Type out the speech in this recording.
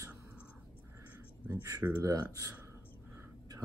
Make sure that's